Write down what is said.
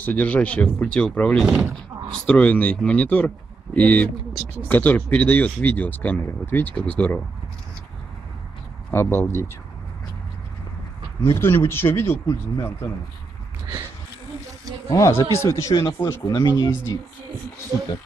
Содержащая в пульте управления встроенный монитор, и который передает видео с камеры. Вот видите, как здорово. Обалдеть. Ну и кто-нибудь еще видел пульт с двумя антеннами? А, записывает еще и на флешку, на mini SD. Супер.